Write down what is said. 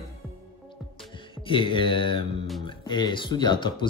E è studiato.